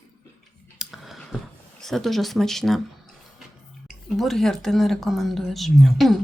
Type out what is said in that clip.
Все дуже смачне. Бургер ти не рекомендуєш? Ні.